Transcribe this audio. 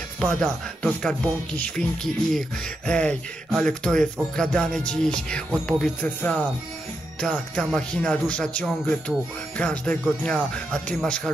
Wpada do skarbonki świnki ich. Ej, ale kto jest okradany dziś? Odpowiedz se sam. Tak, ta machina rusza ciągle tu, każdego dnia, a ty masz.